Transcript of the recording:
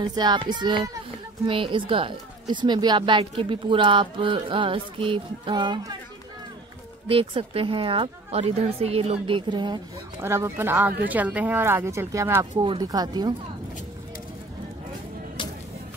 से आप इसमें भी आप बैठ के भी पूरा आप इसकी देख सकते हैं आप। और इधर से ये लोग देख रहे हैं। और अब अपन आगे चलते हैं और आगे चल के मैं आपको और दिखाती हूँ।